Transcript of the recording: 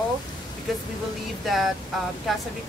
Because we believe that Casa.